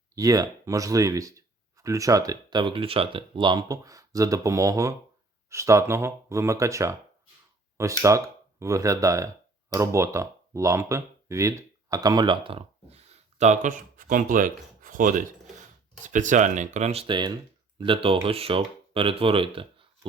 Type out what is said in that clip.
Є можливість включати та виключати лампу за допомогою штатного вимикача. Ось так виглядає робота лампи від акумулятора. Також в комплект входить спеціальний кронштейн для того, щоб перетворити